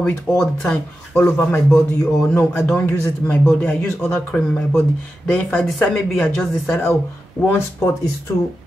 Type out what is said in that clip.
It all the time all over my body, or no, I don't use it in my body, I use other cream in my body. Then if I decide, maybe I just decide, oh, one spot is too